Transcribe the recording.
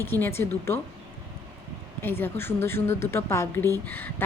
কিনেছে দুটো। এই দেখো সুন্দর সুন্দর দুটো পাগড়ি।